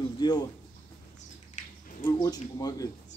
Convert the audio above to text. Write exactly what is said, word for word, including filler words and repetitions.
В дело. Вы очень помогли.